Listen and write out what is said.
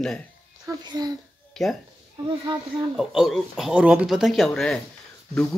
है क्या? और वहाँ पे पता है क्या हो रहा है? डुगू।